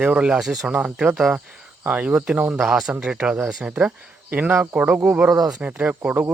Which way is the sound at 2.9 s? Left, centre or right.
Centre.